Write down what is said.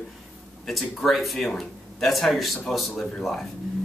It's a great feeling. That's how you're supposed to live your life.